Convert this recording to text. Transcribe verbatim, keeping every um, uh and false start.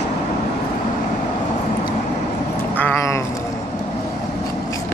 Ah.